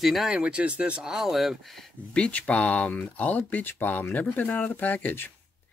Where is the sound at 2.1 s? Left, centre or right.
Centre.